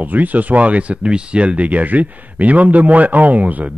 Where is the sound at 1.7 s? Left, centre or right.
Right.